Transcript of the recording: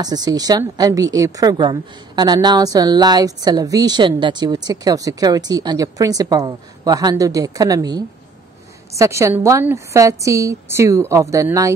Association (NBA) program and announced on live television that you will take care of security and your principal will handle the economy. Section 132 of the